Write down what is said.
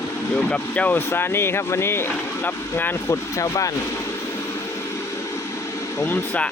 อยู่กับเจ้าซานี่ครับวันนี้รับงานขุดชาวบ้าน ผมสระ